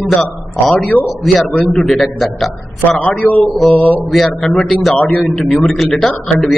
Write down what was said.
The audio, we are going to detect that. For audio, we are converting the audio into numerical data and we